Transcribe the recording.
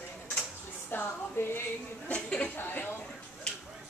Just sobbing and hugging her child.